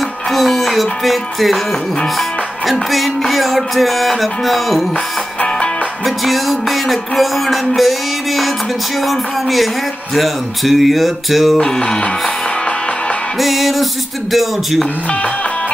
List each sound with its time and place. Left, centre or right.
0.3 s music: centre
6.0 s music: centre
11.5 s music: left
13.4 s music: centre